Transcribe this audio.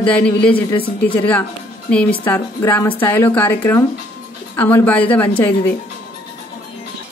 ఉపాధ్యాయుని village literacy టీచర్గా నియమిస్తారు. గ్రామ స్థాయిలో కార్యక్రమం అమలు బాధ్యత పంచాయతీదే.